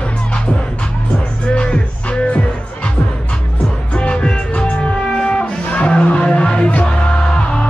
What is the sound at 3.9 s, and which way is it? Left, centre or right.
Music, left.